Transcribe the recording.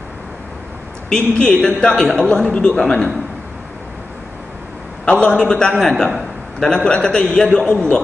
Fikir tentang Allah ni duduk kat mana? Allah ni bertangan tak? Dalam Quran kata yad'ullah.